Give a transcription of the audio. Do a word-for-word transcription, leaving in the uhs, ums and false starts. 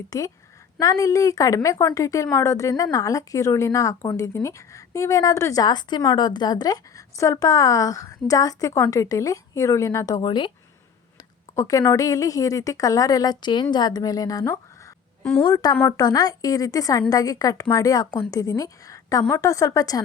ರೀತಿ ನಾನಿಲ್ಲಿ ಕಡಿಮೆ ಕ್ವಾಂಟಿಟಿಲಿ ಮಾಡೋದ್ರಿಂದ ನಾಲ್ಕು ಈರುಳ್ಳಿನ ಹಾಕ್ಕೊಂಡಿದ್ದೀನಿ. ನೀವೇನಾದರೂ ಜಾಸ್ತಿ ಮಾಡೋದಾದರೆ ಸ್ವಲ್ಪ ಜಾಸ್ತಿ ಕ್ವಾಂಟಿಟಿಲಿ ಈರುಳ್ಳಿನ ತೊಗೊಳ್ಳಿ. ಓಕೆ, ನೋಡಿ ಇಲ್ಲಿ ಈ ರೀತಿ ಕಲರೆಲ್ಲ ಚೇಂಜ್ ಆದಮೇಲೆ ನಾನು ಮೂರು ಟೊಮೊಟೊನ ಈ ರೀತಿ ಸಣ್ಣದಾಗಿ ಕಟ್ ಮಾಡಿ ಹಾಕ್ಕೊತಿದ್ದೀನಿ. ಟೊಮೊಟೊ ಸ್ವಲ್ಪ ಚೆನ್ನಾಗಿ.